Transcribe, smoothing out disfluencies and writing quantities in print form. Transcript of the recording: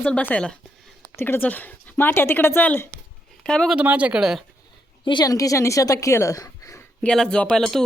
चल बसायला तिकडं चल माठ्या, तिकडं चल. काय बघतो माझ्याकडं? ईशान किशान शतक केलं, गेला झोपायला तू.